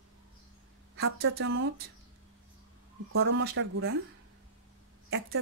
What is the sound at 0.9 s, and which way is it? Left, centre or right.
Speech, right.